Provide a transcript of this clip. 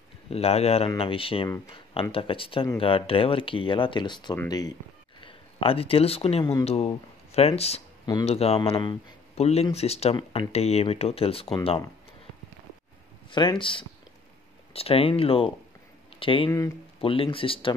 లాగారన్న విషయం అంత ఖచ్చితంగా డ్రైవర్కి ఎలా తెలుస్తుంది? అది తెలుసుకునే ముందు ఫ్రెండ్స్, ముందుగా మనం పుల్లింగ్ సిస్టమ్ అంటే ఏమిటో తెలుసుకుందాం. ఫ్రెండ్స్, ట్రైన్లో chain pulling system.